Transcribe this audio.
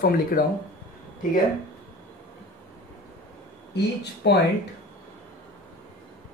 Form लिख रहा हूं, ठीक है। Each point.